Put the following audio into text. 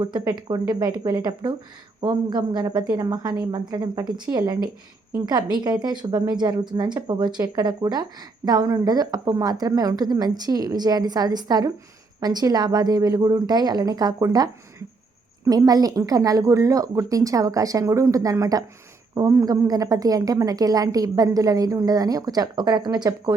గుర్తుపెట్టుకోండి, బయటకు వెళ్ళేటప్పుడు ఓం గం గణపతి నమః అనే మంత్రాన్ని పఠించి వెళ్ళండి. ఇంకా మీకైతే శుభమే జరుగుతుందని చెప్పవచ్చు. ఎక్కడ కూడా డౌన్ ఉండదు, అప్పు మాత్రమే ఉంటుంది. మంచి విజయాన్ని సాధిస్తారు, మంచి లావాదేవీలు కూడా ఉంటాయి. అలానే కాకుండా మిమ్మల్ని ఇంకా నలుగురిలో గుర్తించే అవకాశం కూడా ఉంటుందన్నమాట. ఓం గం గణపతి అంటే మనకి ఎలాంటి ఇబ్బందులు అనేది ఉండదని ఒక రకంగా చెప్పుకోవచ్చు.